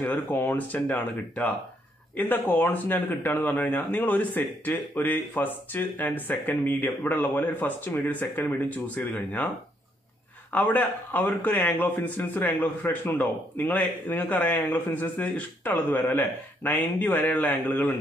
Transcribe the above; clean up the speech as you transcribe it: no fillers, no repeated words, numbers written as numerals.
ഒരു കോൺസ്റ്റന്റ് ആണ് കിട്ടുക. എന്താ കോൺസ്റ്റന്റ് ആണ് കിട്ടുക എന്ന് പറഞ്ഞു കഴിഞ്ഞാൽ, നിങ്ങൾ ഒരു സെറ്റ്, ഒരു first and second medium, ഇവിടെ ഉള്ള പോലെ ഒരു first medium second medium choose ചെയ്ത് കഴിഞ്ഞാൽ അവിടെ അവർക്കൊരു angle of incidence, ഒരു angle of refraction ഉണ്ടാവും. നിങ്ങൾക്കറിയാം angle of incidence ഇഷ്ടമുള്ളത് വരെ അല്ലെ, 90 വരെയുള്ള ആംഗിളുകൾ.